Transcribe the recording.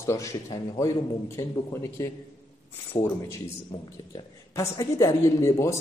شکنی هایی رو ممکن بکنه که فرم چیز ممکن کرد. پس اگه در یه لباس.